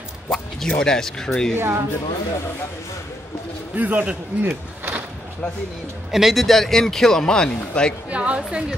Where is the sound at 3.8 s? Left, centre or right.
Right.